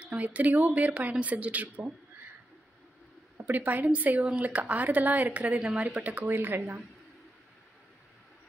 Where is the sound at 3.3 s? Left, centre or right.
Right.